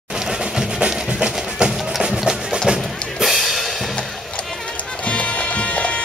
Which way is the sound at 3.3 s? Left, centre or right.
Centre.